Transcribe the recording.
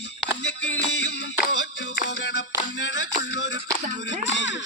മഞ്ഞക്കിളിയും തോറ്റു പോകണ പൊന്നഴകുള്ളൊരു പെൺകുരുത്തി.